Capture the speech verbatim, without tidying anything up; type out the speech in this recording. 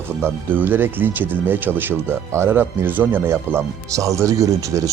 Tarafından dövülerek linç edilmeye çalışıldı. Ararat Mirzonyan'a yapılan saldırı görüntüleri.